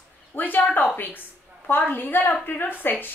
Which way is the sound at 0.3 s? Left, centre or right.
Left.